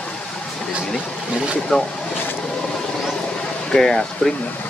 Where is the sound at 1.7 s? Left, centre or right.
Left.